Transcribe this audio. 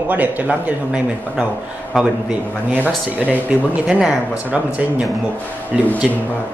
Quá đẹp cho lắm, cho nên hôm nay mình bắt đầu vào bệnh viện và nghe bác sĩ ở đây tư vấn như thế nào, và sau đó mình sẽ nhận một liệu trình và.